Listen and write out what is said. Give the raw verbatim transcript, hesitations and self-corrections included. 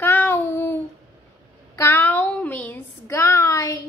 Cow. Cow means guy.